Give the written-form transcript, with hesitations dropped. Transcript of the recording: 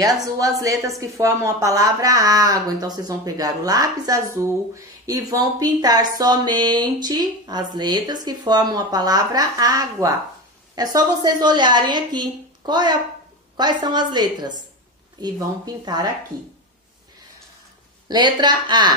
Azul as letras que formam a palavra água. Então, vocês vão pegar o lápis azul e vão pintar somente as letras que formam a palavra água. É só vocês olharem aqui quais são as letras e vão pintar aqui. Letra A.